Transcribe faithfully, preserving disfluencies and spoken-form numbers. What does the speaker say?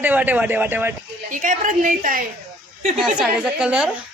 वाटे वाटे वाटे वाटे. ही काय प्रज्ञा इथं आहे. ह्या साडीचा कलर.